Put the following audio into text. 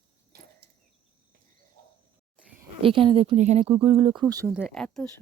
এখানে দেখুন, এখানে কুকুরগুলো খুব সুন্দর, এত।